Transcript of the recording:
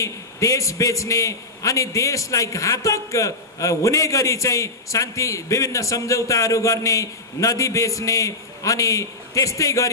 देश बेच्ने अनि देशलाई घातक हुने गरी चाहिँ शान्ति विभिन्न सम्झौताहरू गर्ने, नदी बेच्ने अनि त्यस्तै गरी।